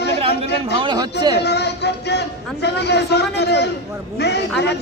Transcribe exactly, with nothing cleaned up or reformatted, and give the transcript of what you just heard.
আন্দোলন ভাঙড়ে হচ্ছে? আন্দোলন তো সমানে চলবে। আর।